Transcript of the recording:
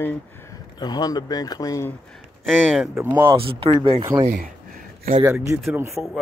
The Honda been clean, and the Mazda 3 been clean. And I got to get to them folk.